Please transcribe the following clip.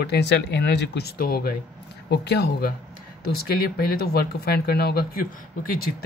Potential energy कुछ तो होगा ही, वो क्या होगा? तो उसके लिए पहले तो वर्क फाइंड करना होगा। क्यों? क्योंकि जितने